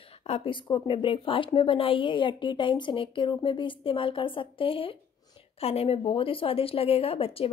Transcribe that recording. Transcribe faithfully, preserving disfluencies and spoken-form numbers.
आप इसको अपने ब्रेकफास्ट में बनाइए या T time snack के रूप में भी इस्तेमाल कर सकते हैं। खाने में बहुत ही स्वादिष्ट लगेगा। बच्चे।